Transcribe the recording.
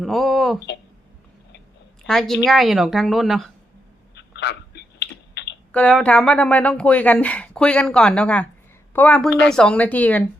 โอ้ หากินง่ายอยู่หรอกทางนู้นเนาะ ครับ ก็เลยถามว่าทำไมต้องคุยกัน คุยกันก่อนเนาะค่ะ เพราะว่าเพิ่งได้2 นาทีกัน